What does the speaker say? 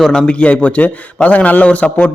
ஒரு நம்பிக்கையாகி போச்சு. பசங்க நல்ல ஒரு சப்போர்ட்.